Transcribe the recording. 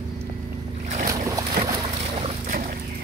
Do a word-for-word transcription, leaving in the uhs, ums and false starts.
(no speech)